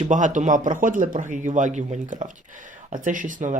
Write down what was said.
Багато мап проходили про Хагі-Вагі в Майнкрафті, а це щось нове.